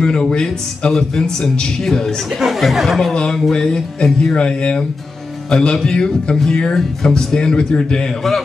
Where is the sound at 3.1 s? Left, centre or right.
Centre.